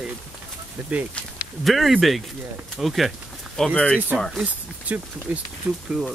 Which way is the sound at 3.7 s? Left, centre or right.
Centre.